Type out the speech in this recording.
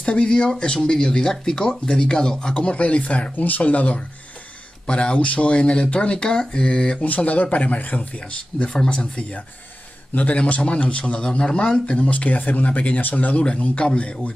Este vídeo es un vídeo didáctico dedicado a cómo realizar un soldador para uso en electrónica, un soldador para emergencias, de forma sencilla. No tenemos a mano el soldador normal, tenemos que hacer una pequeña soldadura en un cable o en